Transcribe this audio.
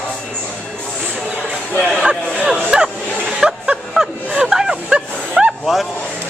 What?